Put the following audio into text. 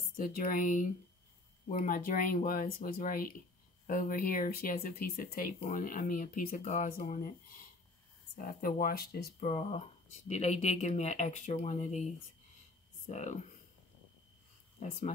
The drain, where my drain was right over here. She has a piece of tape on it. I mean, a piece of gauze on it. So I have to wash this bra. They did give me an extra one of these. So that's my